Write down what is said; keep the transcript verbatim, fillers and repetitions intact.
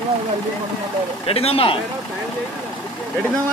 கட்டிதாமா கட்டிதாமா.